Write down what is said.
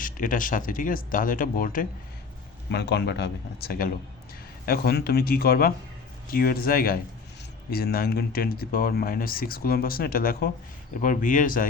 এটার সাথে, ঠিক আছে? তাহলে এটা ভোল্টে মানে কনভার্ট হবে। আচ্ছা, গেল। এখন তুমি কি করবা? কিউ এর জায়গায় এই যে 9 গুণ 10 to the power -6 coulomb আছে, এটা লেখো। এরপর ভি এর জায়গায়।